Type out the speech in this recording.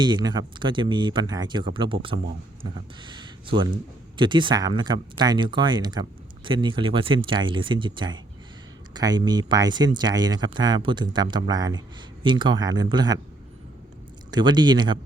อีกนะครับ ก็จะมีปัญหาเกี่ยวกับระบบสมองนะครับ ส่วนจุดที่3นะครับใต้นิ้วก้อยนะครับ เส้นนี้เขาเรียกว่าเส้นใจหรือเส้นจิตใจ ใครมีปลายเส้นใจนะครับ ถ้าพูดถึงตามตำราเนี่ยวิ่งเข้าหาเนินพฤหัส ถือว่าดีนะครับ